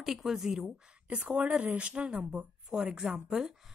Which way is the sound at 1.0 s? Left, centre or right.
Right.